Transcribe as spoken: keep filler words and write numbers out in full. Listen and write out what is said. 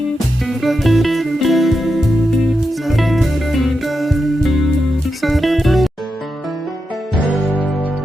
(no speech)